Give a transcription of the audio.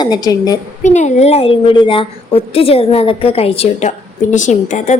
വന്നിട്ടുണ്ട്. പിന്നെ എല്ലാവരും കൂടി ഇതാ ഒത്തുചേർന്ന് അതൊക്കെ കഴിച്ചു കേട്ടോ. പിന്നെ ഷിംതാത്ത.